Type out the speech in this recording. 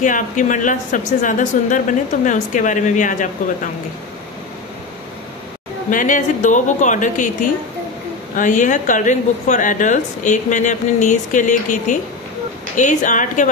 कि आपकी मंडला सबसे ज़्यादा सुंदर बने, तो मैं उसके बारे में भी आज आपको बताऊंगी। मैंने ऐसी दो बुक ऑर्डर की थी। ये है colouring book for adults, एक मैंने अपनी नीज़ के लिए की थी। एज 8 के।